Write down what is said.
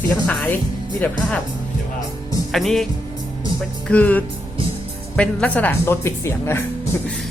สียงหายมีแต่ภาพ มีแต่ภาพ อันนี้ คือ เป็นลักษณะโดนปิดเสียงนะ